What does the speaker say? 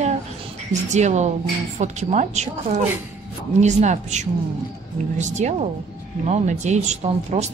Сделал фотки мальчика. Не знаю, почему он их сделал, но надеюсь, что он просто